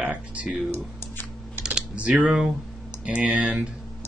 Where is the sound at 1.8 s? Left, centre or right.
Right.